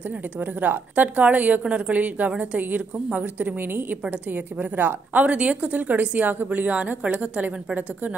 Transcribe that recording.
நடித்து வருகிறார். தற்கால இயக்குநர்களில் கவனத்தை ஈர்க்கும் மகிழ் திருமேனி இப்படத்தை இயக்கி வருகிறார். அவரது இயக்கத்தில் கடைசியாக வெளியான கழகத் தலைவன் படத்துக்கு.